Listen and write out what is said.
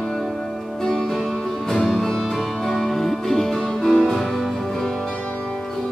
(no speech)